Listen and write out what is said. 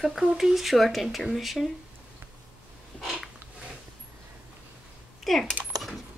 Difficulty, short intermission. There.